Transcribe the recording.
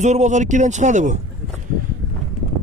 Zo'r bozor 2dan chiqadi bu.